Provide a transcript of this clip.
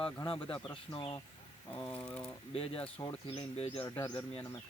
ઘણા બધા પ્રશ્નો 2016થી લઈને 2018 દરમિયાન અમે.